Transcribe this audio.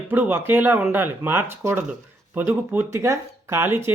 ఎప్పుడు ఒకేలా ఉండాలి, మార్చకూడదు. పొదుగు పూర్తిగా ఖాళీ.